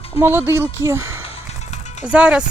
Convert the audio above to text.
Молодилки. Зараз.